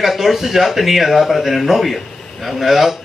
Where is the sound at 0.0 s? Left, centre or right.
Centre.